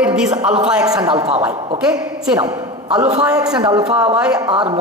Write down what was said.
These alpha x and alpha y. Okay, see now, alpha x and alpha y are